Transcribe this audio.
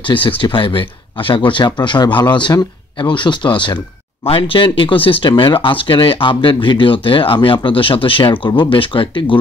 365-এ। আশা করছি আপনারা সবাই ভালো আছেন এবং সুস্থ আছেন। মাইন্ডচেইন ইকোসিস্টেমের আজকের এই আপডেট ভিডিওতে আমি আপনাদের সাথে শেয়ার করব বেশ কয়েকটি।